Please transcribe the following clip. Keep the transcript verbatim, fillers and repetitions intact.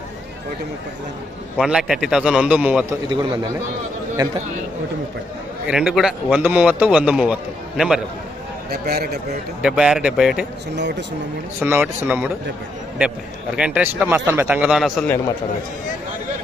ఒకటి ముప్పై. One lakh thirty thousand, ಒಂದು ಮೂವತ್ತು. ఇది కూడా మంది ఎంత? ఒకటి ముప్పై. ఈ రెండు కూడా ಒಂದು ಮೂವತ್ತು, ಒಂದು ಮೂವತ್ತು. నెంబర్ చెప్పండి. డెబ్బై ఆరు డెబ్బై ఒకటి. డెబ్బై ఆరు డెబ్బై ఒకటి. సున్నా ఒకటి సున్నా మూడు. సున్నా ఒకటి సున్నా మూడు. డెబ్బై. డెబ్బై. ఎవరికైనా ఇంట్రెస్ట్ ఉంటే మస్తాను భయ్, తంగదాని అసలు నేను మాట్లాడవచ్చు.